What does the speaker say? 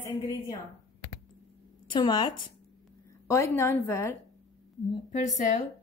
Ingrédients: Tomates, oignon vert, persil.